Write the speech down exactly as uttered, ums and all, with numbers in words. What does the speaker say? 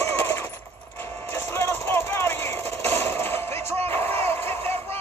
Just let us walk out of here. They trying to bail. Get that.